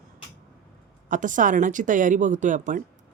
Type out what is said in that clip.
आता सारणाची तयारी बघतोय आपण.